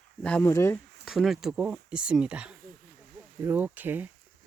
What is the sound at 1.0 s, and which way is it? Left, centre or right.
Speech, centre.